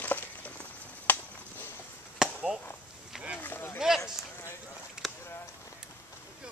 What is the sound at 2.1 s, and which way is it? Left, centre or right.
Chop, centre.